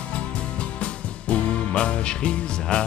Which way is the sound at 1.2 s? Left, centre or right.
Left.